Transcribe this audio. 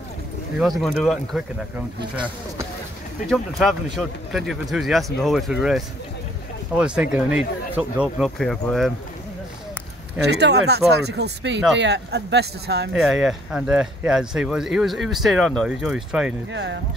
He wasn't going to do that quick in that ground, to be fair. He jumped and travelled and showed plenty of enthusiasm the whole way through the race. I was thinking I need something to open up here, but you just don't have that tactical speed, no. Do you? At the best of times. Yeah, and yeah, I'd say he was staying on though. He was always trying. Yeah.